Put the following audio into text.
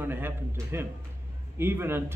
Going to happen to him, even until.